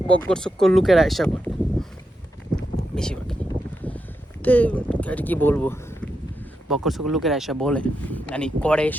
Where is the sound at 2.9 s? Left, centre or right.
Centre.